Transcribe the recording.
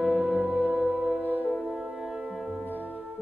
(no speech)